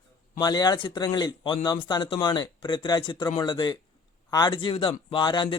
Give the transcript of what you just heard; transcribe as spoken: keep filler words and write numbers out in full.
മലയാള ചിത്രങ്ങളിൽ ഒന്നാം സ്ഥാനത്തുമാണ് പൃഥ്വിരാജ് ചിത്രമുള്ളത്. ആടുജീവിതം വാരാന്ത്യ.